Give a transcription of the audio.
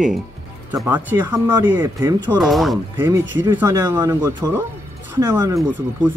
자, 마치 한 마리의 뱀처럼 뱀이 쥐를 사냥하는 것처럼 사냥하는 모습을 볼 수.